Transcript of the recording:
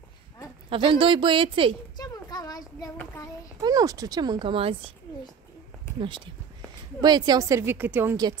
Avem doi băieței. Ce mâncam azi de mâncare? Păi nu știu, ce mâncăm azi? Nu știu. Nu știu. Băieții au servit câte un gheț.